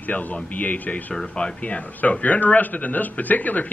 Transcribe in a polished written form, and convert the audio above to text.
Details on BHA certified pianos. So if you're interested in this particular